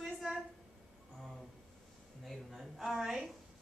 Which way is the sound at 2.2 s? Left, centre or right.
Centre.